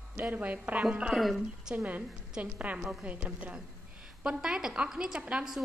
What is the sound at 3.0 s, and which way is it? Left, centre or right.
A woman's voice, right.